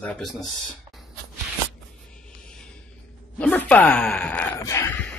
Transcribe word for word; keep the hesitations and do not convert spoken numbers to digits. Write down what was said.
That business. Number five.